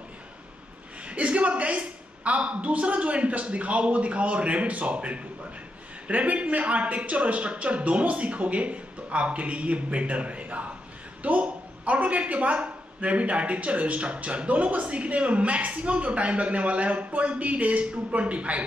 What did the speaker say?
इसके बाद गाइस आप दूसरा जो इंटरेस्ट दिखाओ वो दिखाओ रेविट सॉफ्टवेयर के ऊपर। रेविट में आर्किटेक्चर और स्ट्रक्चर दोनों सीखोगे तो आपके लिए ये बेटर रहेगा। तो ऑटोकैड के बाद रेविट आर्किटेक्चर और स्ट्रक्चर दोनों को सीखने में मैक्सिमम जो टाइम लगने वाला है वो 20 days to 25।